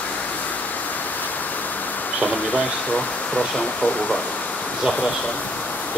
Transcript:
Szanowni Państwo, proszę o uwagę. Zapraszam.